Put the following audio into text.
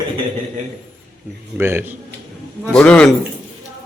বেশ, বলুন।